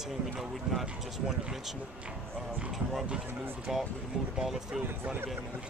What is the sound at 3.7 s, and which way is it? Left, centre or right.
Speech, centre.